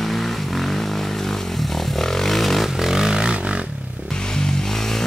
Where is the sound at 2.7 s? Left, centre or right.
Centre.